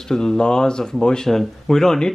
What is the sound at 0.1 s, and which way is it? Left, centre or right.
Speech, centre.